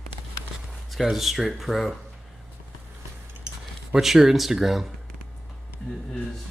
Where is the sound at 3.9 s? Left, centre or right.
Centre.